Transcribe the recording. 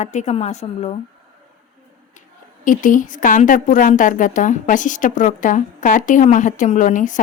కార్తీక మాసంలో. ఇది స్కాందపురాంతర్గత వశిష్ఠ ప్రోక్త కార్తీక మహత్యంలోని.